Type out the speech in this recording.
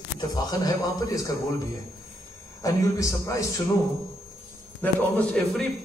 इत्तेफाकन है वहाँ पर, इसका रोल भी है। And you will be surprised to know that almost every